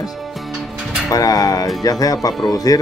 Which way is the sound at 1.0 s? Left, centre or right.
Left.